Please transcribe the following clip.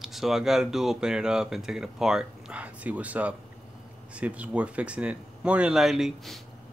So I gotta open it up and take it apart, see what's up, see if it's worth fixing it. More than likely.